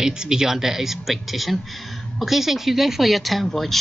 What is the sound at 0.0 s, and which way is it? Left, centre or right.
Speech, centre.